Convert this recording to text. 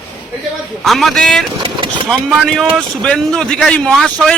আমাদের সম্মানীয় শুভেন্দু অধিকারী মহাশয়ের।